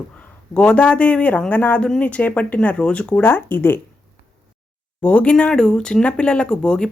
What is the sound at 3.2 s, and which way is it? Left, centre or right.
Speech, left.